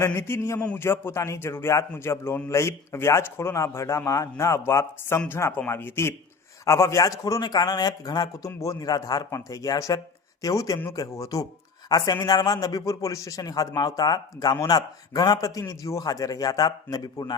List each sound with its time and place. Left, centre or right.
0.0 s a man's voice: left